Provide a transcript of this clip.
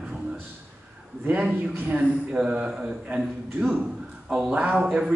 Mindfulness, then you can, and you do, allow every